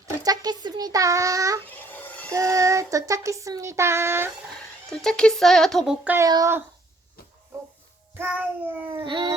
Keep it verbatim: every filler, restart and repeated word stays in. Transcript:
도착했습니다. 끝. 도착했습니다. 도착했어요. 더 못 가요. 못 가요. 음.